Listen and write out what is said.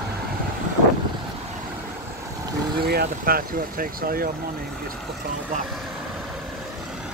We are the party what takes all your money and gives fuck all back.